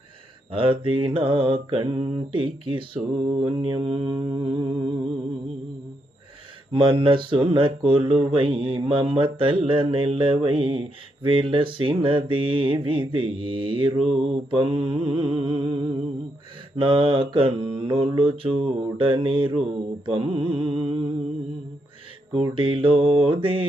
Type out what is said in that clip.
అది నా కంటికి శూన్యం. మనసున కొలువై మమతల నెలవై వెలసిన దేవిదే రూపం, నా కన్నులు చూడని రూపం. గుడిలో.